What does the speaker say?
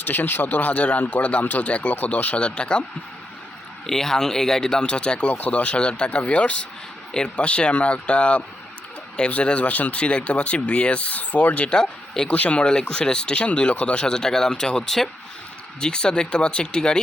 Registration, 17,000 run করা, দাম হচ্ছে 1,10,000 টাকা। এই গাড়িটির দাম হচ্ছে 1,10,000 টাকা ভিউয়ার্স। এর পাশে আমরা একটা এফজেডএস ভার্সন 3 দেখতে পাচ্ছি, BS4 যেটা, 21-এ মডেল, 21-এ রেজিস্ট্রেশন, 2,10,000 টাকা দাম চা হচ্ছে। জিক্সার দেখতে পাচ্ছি একটি গাড়ি।